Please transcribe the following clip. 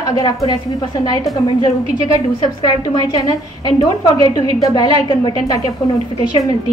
अगर आपको रेसिपी पसंद आए तो कमेंट ज़रूर कीजिएगा। Do subscribe to my channel and don't forget to hit the bell icon button ताकि आपको नोटिफिकेशन मिलती।